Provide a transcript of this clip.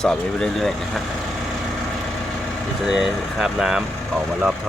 สอบนี้ไปเรื่อยๆนะฮะ เดี๋ยวจะได้คราบน้ำออกมารอบท่อ